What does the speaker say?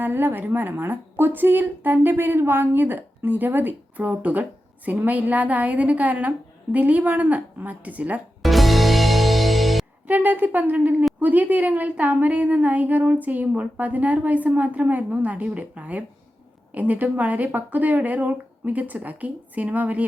നല്ല വരുമാനമാണ്. കൊച്ചിയിൽ തന്റെ പേരിൽ വാങ്ങിയത് നിരവധി പ്ലോട്ടുകൾ. സിനിമ ഇല്ലാതായതിന് കാരണം ദിലീപാണെന്ന് മറ്റു ചിലർ. 2012-ൽ പുതിയ തീരങ്ങളിൽ താമര എന്ന നായിക റോൾ ചെയ്യുമ്പോൾ 16 വയസ്സ് മാത്രമായിരുന്നു നടിയുടെ പ്രായം. എന്നിട്ടും വളരെ പക്വതയോടെ റോൾ മികച്ചതാക്കി. സിനിമ വലിയ